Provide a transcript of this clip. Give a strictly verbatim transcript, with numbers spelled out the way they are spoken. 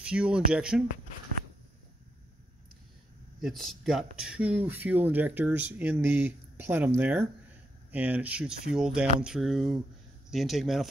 Fuel injection. It's got two fuel injectors in the plenum there, and it shoots fuel down through the intake manifold.